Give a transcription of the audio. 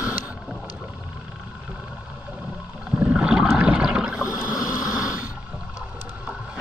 (no speech)